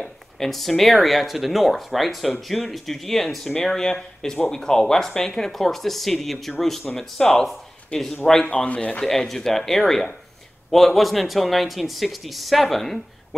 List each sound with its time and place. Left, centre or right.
0.0 s speech: centre
8.5 s speech: left
9.0 s speech: centre